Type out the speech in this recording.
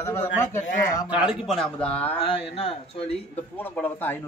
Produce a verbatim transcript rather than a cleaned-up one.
கடைக்கு போனேன் அமுதா. என்ன சொல்லி இந்த பூனை புடவை தான் ஐநூறு.